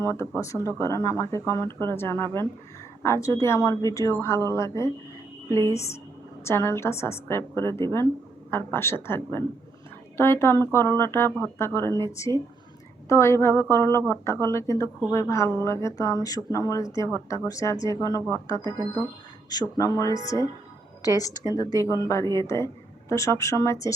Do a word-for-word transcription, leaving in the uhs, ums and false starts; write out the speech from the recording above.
মধ্যে পছন্দ করেন আমাকে কমেন্ট করে জানাবেন। আর যদি আমার ভিডিও ভালো লাগে প্লিজ চ্যানেলটা সাবস্ক্রাইব করে দিবেন আর পাশে থাকবেন। তো এই তো আমি করলাটা ভর্তা করে নিচ্ছি। তো এইভাবে করলা ভর্তা করলে কিন্তু খুবই ভালো লাগে। তো আমি শুকনো মরিচ দিয়ে ভর্তা করছি, আর যে কোনো ভর্তাতে কিন্তু শুকনো মরিচে টেস্ট কিন্তু দ্বিগুণ বাড়িয়ে দেয়। তো সবসময় চেষ্টা।